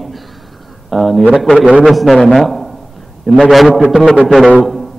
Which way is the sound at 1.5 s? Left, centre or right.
Right.